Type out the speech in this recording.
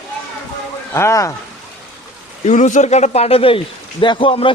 হ্যাঁ, ইউনুসের কাটে পাঠে দেই, দেখো আমরা।